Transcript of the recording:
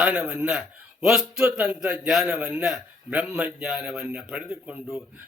ಜ್ಞಾನವನ್ನು, ವಸ್ತು ತಂತ್ರಜ್ಞಾನವನ್ನು, ಬ್ರಹ್ಮಜ್ಞಾನವನ್ನು ಪಡೆದುಕೊಂಡು.